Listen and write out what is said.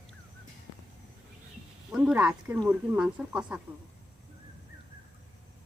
বন্ধুরা, আজকের মুরগির মাংসের কষা করব।